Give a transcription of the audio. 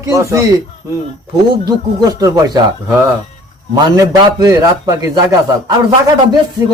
কিনছি খুব দুঃখ কষ্টের পয়সা। হ্যাঁ। মানে বাপে রাত পাকে জায়গা চাল, আর জায়গাটা বেশি।